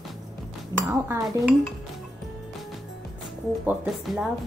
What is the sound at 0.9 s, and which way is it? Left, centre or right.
Speech, centre.